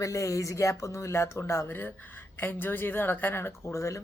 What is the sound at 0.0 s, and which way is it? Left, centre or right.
A woman's voice, left.